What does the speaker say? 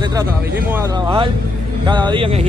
Se trata, vinimos a trabajar cada día en el